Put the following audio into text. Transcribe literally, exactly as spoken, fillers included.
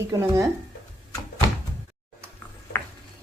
இருக்கணுங்க.